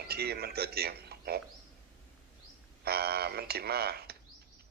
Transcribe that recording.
ที่มันก็สิหก มันสิมา